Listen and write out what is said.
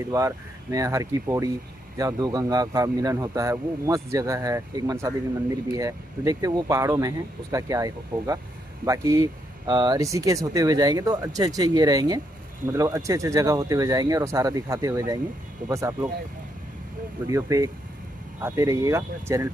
हरिद्वार में हर की पौड़ी, जहाँ दो गंगा का मिलन होता है, वो मस्त जगह है। एक मनसा देवी मंदिर भी है, तो देखते हैं वो पहाड़ों में है, उसका क्या होगा। बाकी ऋषिकेश होते हुए जाएंगे तो अच्छे अच्छे ये रहेंगे, मतलब अच्छे अच्छे जगह होते हुए जाएंगे और सारा दिखाते हुए जाएंगे। तो बस आप लोग वीडियो पे आते रहिएगा, चैनल।